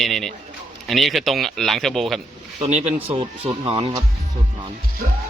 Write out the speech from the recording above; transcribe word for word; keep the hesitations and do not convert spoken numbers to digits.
นี่นี่นี่อันนี้คือตรงหลังเทอร์โบครับ ตัวนี้เป็นสูตรสูตรหอนครับ สูตรหอน